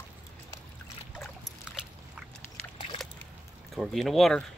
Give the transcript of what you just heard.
Corgi in the water.